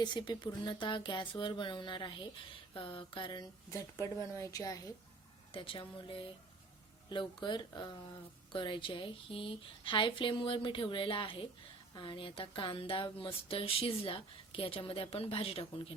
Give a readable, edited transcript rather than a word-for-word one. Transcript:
Recipe पूर्णतः गॅसवर बनवणार आहे, कारण झटपट बनवायची आहे, त्याच्यामुळे लवकर करायची आहे. ही हाय फ्लेमवर मी ठेवलेला आहे आणि आता कांदा मस्त शिजला की याच्यामध्ये आपण भाजी टाकून घेणार.